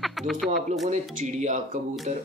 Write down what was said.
दोस्तों, आप लोगों ने चिड़िया, कबूतर।